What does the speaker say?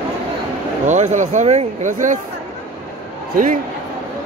Oh, se la saben, gracias. ¿Sí?